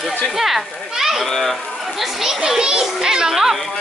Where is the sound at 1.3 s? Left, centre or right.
Centre.